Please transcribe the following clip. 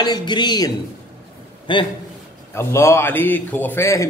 ال green. ها، الله عليك، هو فاهم.